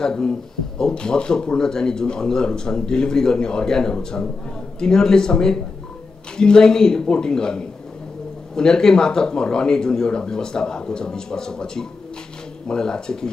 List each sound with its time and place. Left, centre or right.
0.0 s speech: centre